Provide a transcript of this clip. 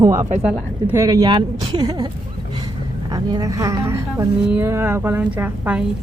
หัวไปซะละที่แท้ก็ยัน อันนี้นะคะ วันนี้เรากำลังจะไป